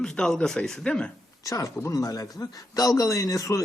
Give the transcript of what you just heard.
Dalga sayısı değil mi? Çarpı bununla alakalı. Dalgalı yine su.